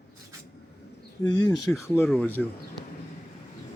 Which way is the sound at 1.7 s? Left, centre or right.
Centre.